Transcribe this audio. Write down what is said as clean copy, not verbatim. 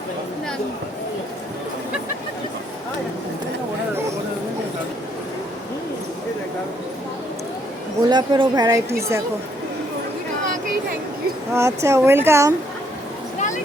গোলাপেরও varieties দেখো। আচ্ছা, welcome.